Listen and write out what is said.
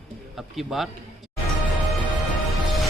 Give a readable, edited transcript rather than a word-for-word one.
અબકી બાર.